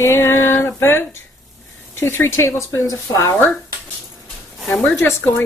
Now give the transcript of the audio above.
And about 2-3 tablespoons of flour. And we're just going